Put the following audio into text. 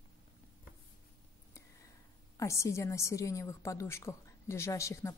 А сидя на сиреневых подушках, лежащих на